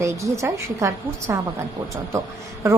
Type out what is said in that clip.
এগিয়ে যায় শিকারপুর চা বাগান পর্যন্ত।